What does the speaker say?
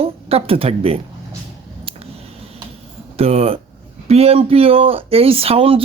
কাঁপতে থাকবে। তো পিএমপিও এই সাউন্ড।